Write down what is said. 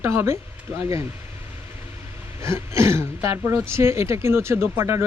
হবে একটু আগে। তারপর হচ্ছে এটা কিন্তু হচ্ছে দোপাট্টা।